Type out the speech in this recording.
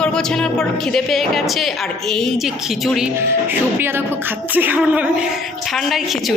গোছানোর পর খিদে পেয়ে গেছে। আর এই যে খিচুড়ি, সুপ্রিয়া দেখো খাচ্ছে কেমনভাবে, ঠান্ডায় খিচুড়ি।